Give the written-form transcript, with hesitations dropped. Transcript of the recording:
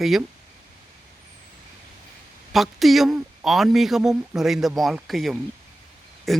பக்தியும் ஆன்மீகமும் நிறைந்த வாழ்க்கையும்.